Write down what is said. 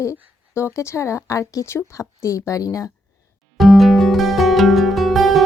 তোকে ছাড়া আর কিছু ভাবতেই পারি না।